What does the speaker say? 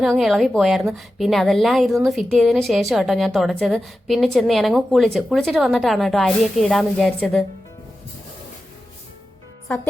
അങ്ങ് ഇളവി പോയായിരുന്നു. പിന്നെ അതെല്ലാം ഇരുന്നൊന്ന് ഫിറ്റ് ചെയ്തതിന് ശേഷം കേട്ടോ ഞാൻ തുടച്ചത്. പിന്നെ ചെന്ന് ഞാനങ്ങ് കുളിച്ചിട്ട് വന്നിട്ടാണ് കേട്ടോ അരിയൊക്കെ ഇടാന്ന് വിചാരിച്ചത്. സത്യം.